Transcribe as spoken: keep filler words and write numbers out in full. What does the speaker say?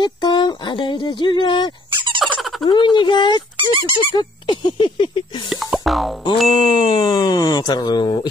Hitam, ada ada juga. Bunyi guys. Hmm, seru.